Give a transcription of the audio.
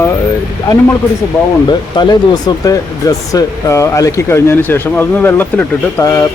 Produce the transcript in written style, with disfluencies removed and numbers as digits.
അനുമോൾക്കൊരു സ്വഭാവമുണ്ട്, തലേ ദിവസത്തെ ഡ്രസ്സ് അലക്കി കഴിഞ്ഞതിന് ശേഷം അതൊന്ന് വെള്ളത്തിലിട്ടിട്ട്.